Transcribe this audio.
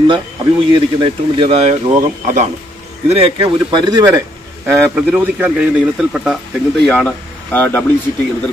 ഇന്ന് അഭിമുഖീകരിക്കുന്ന ഏറ്റവും വലിയതായ രോഗം അതാണ്. ഇതിനെയൊക്കെ ഒരു പരിധിവരെ പ്രതിരോധിക്കാൻ കഴിയുന്ന ഇനത്തിൽപ്പെട്ട തെങ്ങും തൈയാണ് WCT ഇനത്തിൽ.